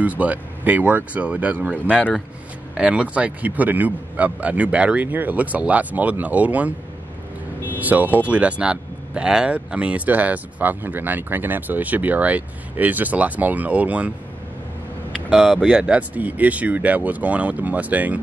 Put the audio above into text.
But they work, so it doesn't really matter. And it looks like he put a new battery in here. It looks a lot smaller than the old one. So hopefully that's not bad. I mean, it still has 590 cranking amps, so it should be all right. It's just a lot smaller than the old one. But yeah, that's the issue that was going on with the Mustang.